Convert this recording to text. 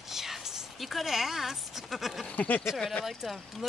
Yes. You could have asked. That's all right. I like to look.